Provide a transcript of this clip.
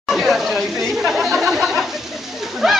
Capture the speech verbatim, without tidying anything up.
Shirt, Josie.